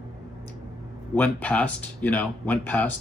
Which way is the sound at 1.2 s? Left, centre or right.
Centre.